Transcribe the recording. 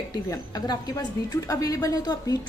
है। अगर आपके पास बीटरूट अवेलेबल है तो आप बीटरूट